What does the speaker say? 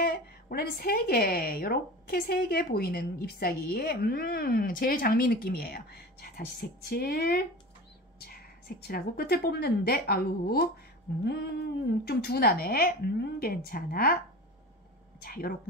원래는 3개, 요렇게 3개 보이는 잎사귀. 제일 장미 느낌이에요. 자, 다시 색칠. 자, 색칠하고 끝을 뽑는데, 아유, 좀 둔하네. 괜찮아. 자, 요렇게.